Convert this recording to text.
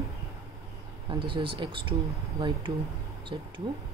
and this is x2, y2, z2.